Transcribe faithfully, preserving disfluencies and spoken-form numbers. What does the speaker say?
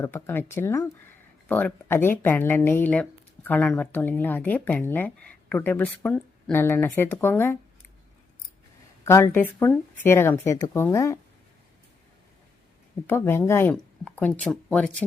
ஒரு பக்கம் வச்சிடலாம். இப்போ ஒரு அதே பேனில் நெய்யில் காளான் வறுத்தோம் இல்லைங்களா, அதே பேனில் two table spoon நல்லெண்ணெய் சேர்த்துக்கோங்க. கால் டீஸ்பூன் சீரகம் சேர்த்துக்கோங்க. இப்போ வெங்காயம் கொஞ்சம் ஒரு சின்ன.